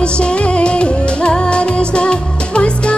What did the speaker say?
Нарежда войска.